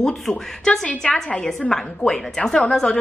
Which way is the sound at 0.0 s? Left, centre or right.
Centre.